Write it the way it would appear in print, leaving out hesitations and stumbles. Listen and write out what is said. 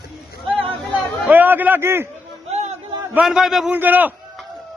ओए आग लगी, 15 पे फोन करो।